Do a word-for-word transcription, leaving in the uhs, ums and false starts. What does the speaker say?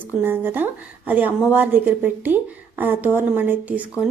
తీసుకున్నాను కదా, అది అమ్మవారి దగ్గర పెట్టి ఆ తోరణం అనేది తీసుకొని.